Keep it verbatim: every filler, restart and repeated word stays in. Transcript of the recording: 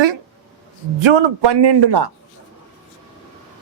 June పన్నెండున.